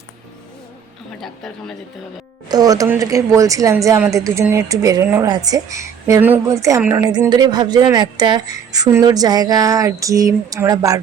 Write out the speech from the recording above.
আমার ডাক্তারখানা যেতে হবে। তো তোমাদেরকে বলছিলাম যে আমাদের দুজনের একটু বেরোনোর আছে। বেরোনোর বলতে আমরা অনেকদিন ধরেই ভাবছিলাম একটা সুন্দর জায়গা আর কি আমরা বার।